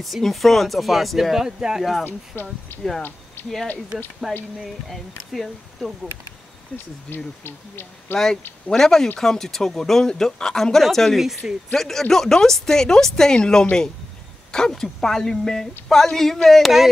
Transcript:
In front of us. The border is in front. Yeah. Here is just Kpalime and still Togo. This is beautiful. Yeah. Like whenever you come to Togo, don't I'm gonna tell you, miss it. Don't stay in Lomé. Come to Kpalime. Kpalime.